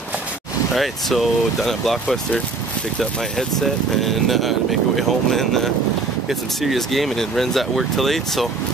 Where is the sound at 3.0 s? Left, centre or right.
Centre.